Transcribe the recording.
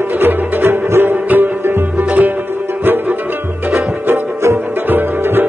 (no speech)